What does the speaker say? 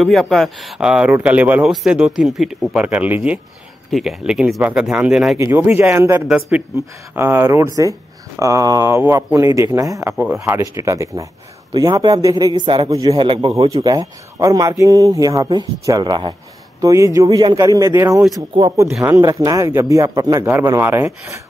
भी आपका रोड का लेवल हो उससे 2-3 फीट ऊपर कर लीजिए, ठीक है। लेकिन इस बात का ध्यान देना है कि जो भी जाए अंदर 10 फीट रोड से वो आपको नहीं देखना है, आपको हार्ड स्ट्रेटा देखना है। तो यहाँ पे आप देख रहे हैं कि सारा कुछ जो है लगभग हो चुका है और मार्किंग यहाँ पे चल रहा है। तो ये जो भी जानकारी मैं दे रहा हूँ इसको आपको ध्यान में रखना है जब भी आप अपना घर बनवा रहे हैं।